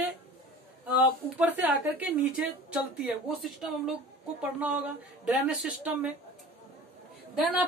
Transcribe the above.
ऊपर से आकर के नीचे चलती है, वो सिस्टम हम लोग को पढ़ना होगा ड्रेनेज सिस्टम में। Then आप।